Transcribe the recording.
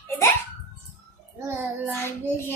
ഇത്.